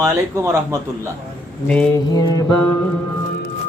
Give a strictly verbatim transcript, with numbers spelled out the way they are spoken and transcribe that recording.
আলাইকুম রহমতুল্লাহ। মেহেরবান।